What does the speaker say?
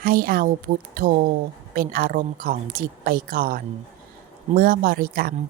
ให้เอาพุทโธเป็นอารมณ์ของจิตไปก่อน เมื่อบริกรรม